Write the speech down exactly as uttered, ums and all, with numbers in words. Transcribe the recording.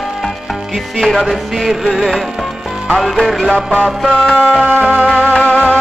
Quisiera decirle al verla pasar.